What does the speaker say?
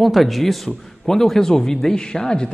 Conta disso, quando eu resolvi deixar de